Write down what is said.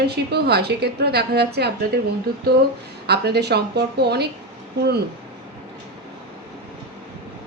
রিলেশনশিপও হয়, সেক্ষেত্রেও দেখা যাচ্ছে আপনাদের বন্ধুত্ব, আপনাদের সম্পর্ক অনেক পুরনো।